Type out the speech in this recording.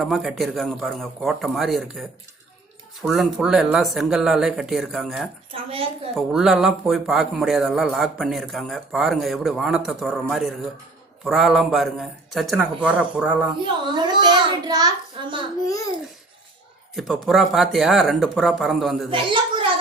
கட்டியிருக்காங்க பாருங்கள், கோட்டை மாதிரி இருக்குது. Full and full எல்லாம் செங்கல்லாலே கட்டியிருக்காங்க. இப்போ உள்ளெல்லாம் போய் பார்க்க முடியாதெல்லாம் லாக் பண்ணியிருக்காங்க. பாருங்கள் எப்படி வானத்தை தொடுற மாதிரி இருக்குது. புறாலாம் பாருங்கள். சச்சனாக்கு போடுற புறாலாம். இப்போ புறா பார்த்தியா? ரெண்டு புறா பறந்து வந்தது.